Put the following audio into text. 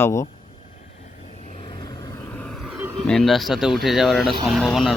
Main রাস্তাতে উঠে যাওয়ার একটা সম্ভাবনা।